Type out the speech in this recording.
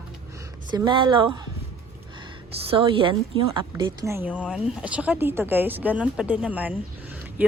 Si Melo. So, yan yung update ngayon. At saka dito guys, ganun pa din naman.